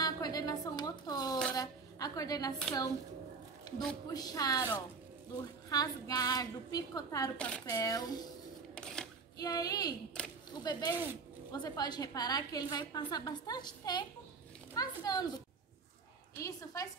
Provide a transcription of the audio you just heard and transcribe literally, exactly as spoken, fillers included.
A coordenação motora, a coordenação do puxar, ó, do rasgar, do picotar o papel. E aí, o bebê, você pode reparar que ele vai passar bastante tempo rasgando. Isso faz